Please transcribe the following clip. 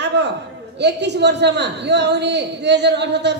अब 31 वर्षमा यो आउने 2078।